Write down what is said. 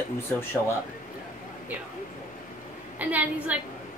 The Usos show up. Yeah. And then he's like,